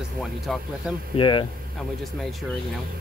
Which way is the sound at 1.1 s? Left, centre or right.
Centre.